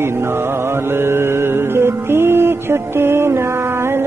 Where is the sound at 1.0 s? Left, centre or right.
Right.